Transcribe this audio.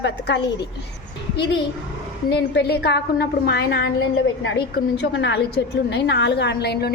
బతకాలి. ఇది నేను పెళ్ళి కాకున్నప్పుడు మా ఆయన ఆన్లైన్లో పెట్టినాడు. ఇక్కడ నుంచి ఒక 4 చెట్లు ఉన్నాయి, 4 ఆన్లైన్లోనే.